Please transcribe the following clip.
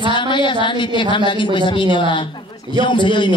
Samaya sani te kham lagi paisa pine होला। Yong se yo.